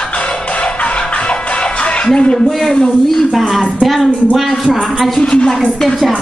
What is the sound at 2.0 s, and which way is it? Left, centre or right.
Speech, left.